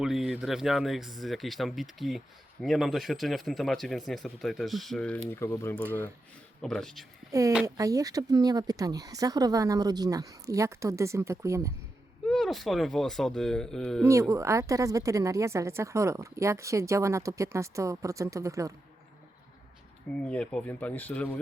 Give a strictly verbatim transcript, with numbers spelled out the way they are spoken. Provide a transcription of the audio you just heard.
Uli drewnianych, z jakiejś tam bitki. Nie mam doświadczenia w tym temacie, więc nie chcę tutaj też y, nikogo, broń Boże, obrazić. Y, A jeszcze bym miała pytanie. Zachorowała nam rodzina. Jak to dezynfekujemy? No, roztworem sody. Y... Nie, u- a teraz weterynaria zaleca chlor. Jak się działa na to piętnastoprocentowy chlor? Nie powiem pani szczerze mówiąc.